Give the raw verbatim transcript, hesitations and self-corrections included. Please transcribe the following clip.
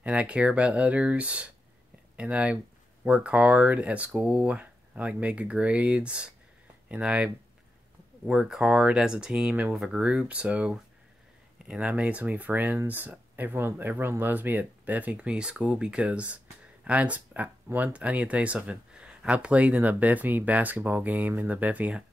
And I care about others, and I work hard at school. I like make good grades, and I work hard as a team and with a group. So, and I made so many friends. Everyone, everyone loves me at Bethany Community School because I, I one I need to tell you something. I played in a Bethany basketball game in the Bethany.